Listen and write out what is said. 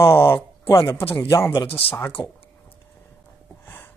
惯的不成样子了，这傻狗。